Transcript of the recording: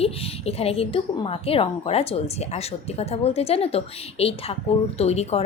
এখানে কিন্তু মাকে রং করা চলছে। আর সত্যি কথা বলতে জানো তো, এই ঠাকুর তৈরি করা।